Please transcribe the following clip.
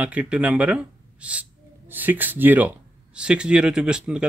Kit number 6060 చూపిస్తుంది కదా.